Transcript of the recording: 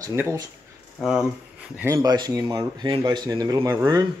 Some nipples. Hand basin in the middle of my room.